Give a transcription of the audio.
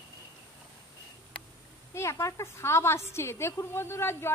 এই আবার একটা সাপ আসছে, দেখুন বন্ধুরা।